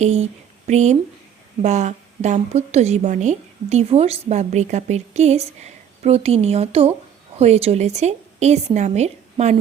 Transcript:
এই প্রেম বা দাম্পত্য জীবনে ডিভোর্স বা ব্রেকআপের কেস প্রতিনিয়ত হয়ে চলেছে এস নামের মানুষ।